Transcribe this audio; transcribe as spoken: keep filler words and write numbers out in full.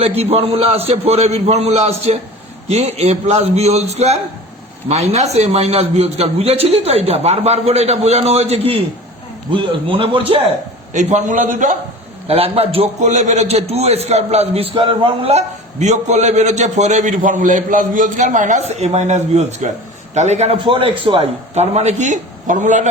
কি ফর্মুলা আসছে? ফোর এ বির ফর্মুলা আসছে কি? A plus B whole square minus A minus B whole square. বুঝেছিলি তো? এটা বারবার করে এটা বোঝানো হয়েছে কি? বুঝ- মনে পড়ছে এই ফর্মুলা দুটো? তাহলে একবার যোগ করলে বেরোচ্ছে two A square plus B স্কোয়ারের ফর্মুলা, বিয়োগ করলে বেরোচ্ছে ফোর এ বির formula, A plus B whole square minus A minus B whole square. তাহলে এখানে four x Y, তার মানে কি ফর্মুলাটা?